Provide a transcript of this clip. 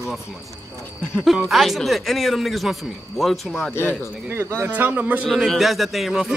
Run from us. Ask them, did any of them niggas run for me? Word to my dads, nigga. Then tell them to mercy on their dads that they ain't run for